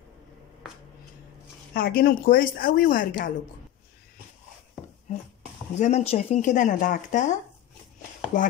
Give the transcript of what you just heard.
هعجنهم كويس قوي وهرجع لكم. زي ما أنتم شايفين كده أنا دعكتها.